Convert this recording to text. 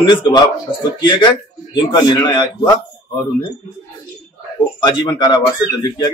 19 गवाह प्रस्तुत किए गए, जिनका निर्णय आज हुआ और उन्हें आजीवन कारावास से दंडित किया गया।